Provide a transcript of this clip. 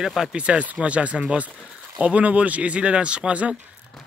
Podpisatsiya tugmachasini bosib, obuna bo'lish esinglardan chiqmasin.